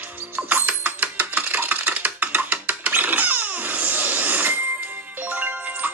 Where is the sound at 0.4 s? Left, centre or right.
Right.